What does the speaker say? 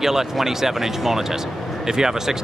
Regular 27-inch monitors. If you have a